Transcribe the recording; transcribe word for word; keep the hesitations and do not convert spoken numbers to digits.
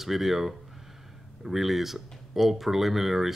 Video really is all preliminary.